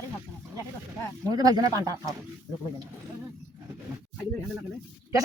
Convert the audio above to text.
মুই তো ভাইজানের পানটা খাও, লোক ভাইজান।